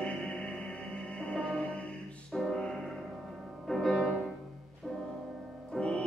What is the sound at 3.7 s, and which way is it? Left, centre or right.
Music, centre.